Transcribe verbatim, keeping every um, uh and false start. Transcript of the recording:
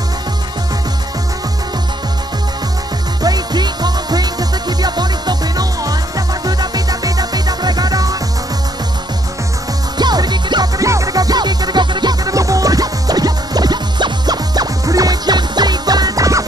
Bass keep pumping, just to keep your body stomping on. Step to the beat, the beat, the beat, the break it on. Gonna get, gonna go, gonna get, gonna go, gonna get, gonna go, gonna get, gonna move on. For the agency, burn.